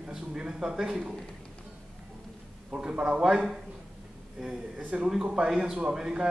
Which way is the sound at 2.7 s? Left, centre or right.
Centre.